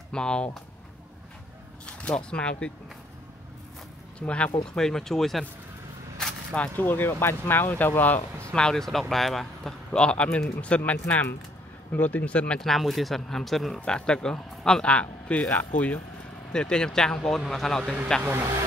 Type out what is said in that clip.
មកដកស្មៅតិចមើលហៅកូនក្មេងមកជួយសិនបាទជួលគេមកបាញ់ស្មៅតែស្មៅវាស្ដុកដែរបាទតោះអស់អត់មានម៉ាស៊ីនបាញ់ថ្នាំខ្ញុំរត់ទិញម៉ាស៊ីនបាញ់ថ្នាំមួយទៀតសិនម៉ាស៊ីនដាក់ទឹកអត់អាពីដាក់គុយនេះផ្ទះខ្ញុំចាស់បងប្អូនខាងផ្ទះខ្ញុំចាស់មុន។